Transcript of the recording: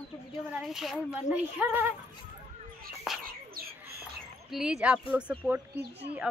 हमको वीडियो बनाने का थोड़ा ही मन नहीं कर रहा है। प्लीज़ आप लोग सपोर्ट कीजिए।